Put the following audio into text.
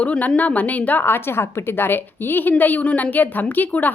ನನ್ನ ಮನೆಯಿಂದ ಆಚೆ ಹಾಕ್ಬಿಟ್ಟಿದ್ದಾರೆ. ಈ ಹಿಂದೆ ಇವನು ನನಗೆ ಧಮಕಿ ಕೂಡ.